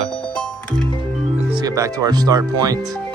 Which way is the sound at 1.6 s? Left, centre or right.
Centre.